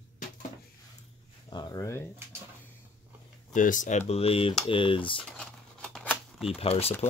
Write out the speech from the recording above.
Alright. This, I believe, is the power supply.